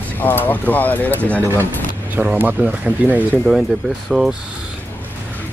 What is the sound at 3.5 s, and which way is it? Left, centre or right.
Speech, centre.